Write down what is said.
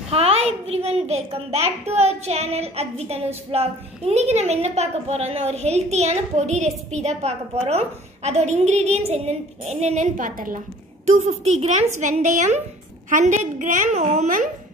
Hi everyone, welcome back to our channel Adhvi Thanu's vlog. இன்றைக்கி நம்ம என்ன பார்க்க போகிறோம்னா ஒரு ஹெல்த்தியான பொடி ரெசிபி தான் பார்க்க போகிறோம். அதோட இன்க்ரீடியன்ஸ் என்னென்னு பார்த்துடலாம். 250 கிராம்ஸ் வெந்தயம், 100 கிராம் ஓமம்,